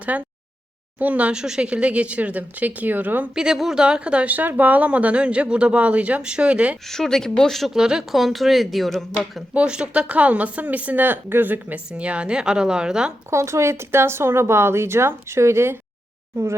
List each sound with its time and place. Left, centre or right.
0.1 s a woman's voice: right
1.3 s a woman's voice: centre; by 3.2 s right
3.3 s a woman's voice: centre
6.8 s speech: centre
7.8 s speech: centre
9.6 s a woman's voice: centre
11.9 s a woman's voice: right
13.3 s speech: right